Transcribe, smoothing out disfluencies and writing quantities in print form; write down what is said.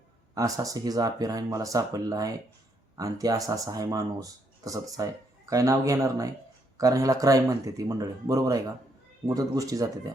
असं असं हिचा अफेअर आहे आणि मला सापडलेलं आहे आणि ते असं असं आहे माणूस, तसं तसं आहे. काय नाव घेणार नाही, कारण ह्याला क्राईम म्हणते ती मंडळी, बरोबर आहे का? गुतत गोष्टी जाते त्या.